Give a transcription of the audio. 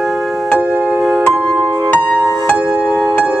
(no speech)